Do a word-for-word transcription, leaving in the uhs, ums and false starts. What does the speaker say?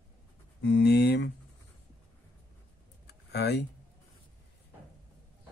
Name I.